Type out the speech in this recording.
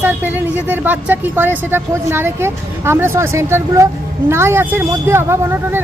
পেলে নিজেদের বাচ্চা কি করে সেটা খোঁজ না রেখে আমরা সেন্টারগুলো নাই আছে মধ্যে অভাব অনটনের।